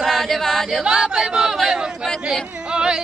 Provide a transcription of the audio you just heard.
Вали, лапай, бубай, ухватни. Ой.